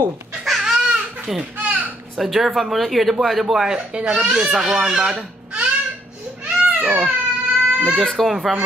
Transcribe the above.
So Jerry, I'm gonna hear the boy in the place I go on bad. So I just come from